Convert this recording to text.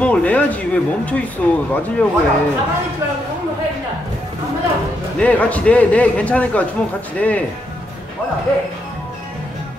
주먹을 내야지. 왜 멈춰 있어? 맞으려고 해. 가만히 있지 말고 형도 해 그냥. 안 맞아. 네, 같이 내, 괜찮으니까 주먹 같이 내. 맞아, 네.